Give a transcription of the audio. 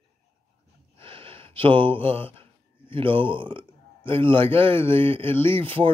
So, you know, they're like, hey, the Elite Four.